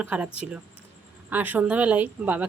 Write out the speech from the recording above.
খারাপ ছিল। আর সন্ধ্যাবেলায় বাবা।